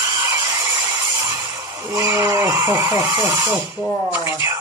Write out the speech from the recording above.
Oh.